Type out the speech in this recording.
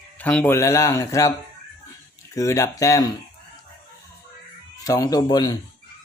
ทั้งบนและล่างนะครับ คือดับแต้ม สองตัวบน